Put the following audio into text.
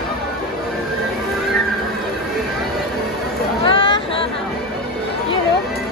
You know?